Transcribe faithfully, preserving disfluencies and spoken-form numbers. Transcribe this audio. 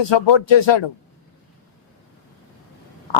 Support చేశాడు.